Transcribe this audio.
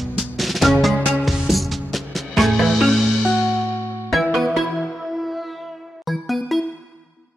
(no speech)